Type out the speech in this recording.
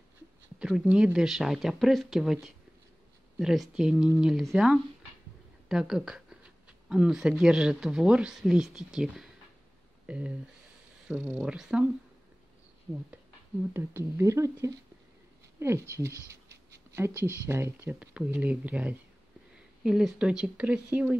Труднее дышать. Опрыскивать растение нельзя, так как оно содержит ворс, листики с ворсом. Вот так их берете и очищаете от пыли и грязи. И листочек красивый.